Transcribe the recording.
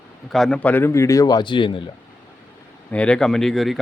കാരണം പലരും video watch ചെയ്യുന്നില്ല. നേരെ കമൻറ്റിൽ കയറി.